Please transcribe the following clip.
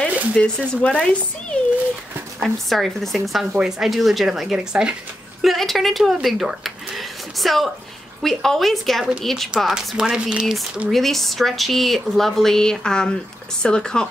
This is what I see. I'm sorry for the sing-song voice. I do legitimately get excited. Then I turn into a big dork. So we always get with each box one of these really stretchy, lovely silicone.